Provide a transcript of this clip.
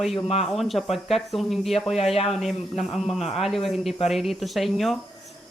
Yumaon sapagkat kung hindi ako yayaon ng ang mga aliw ay hindi paririto sa inyo.